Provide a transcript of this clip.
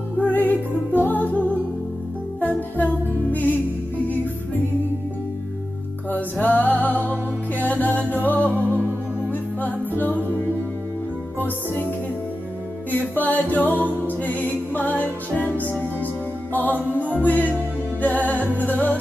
Break the bottle and help me be free. 'Cause how can I know if I'm floating or sinking if I don't take my chances on the wind and the